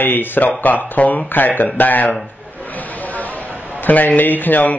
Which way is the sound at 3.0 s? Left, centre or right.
Left.